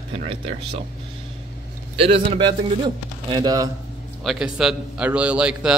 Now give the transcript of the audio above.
Pin right there. So it isn't a bad thing to do. And like I said, I really like that.